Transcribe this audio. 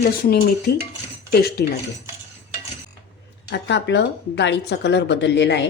लसुणी मेथी tasty लागेल. आता आपलं डाळीचा कलर बदललेला आहे.